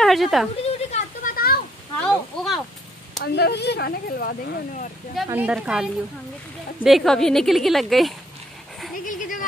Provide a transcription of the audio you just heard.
हर्षिता? अंदर अच्छे खाना खिलवा देंगे उन्हें और क्या। अंदर खा लियो। देखो अभी निकल के लग गई। निकल के।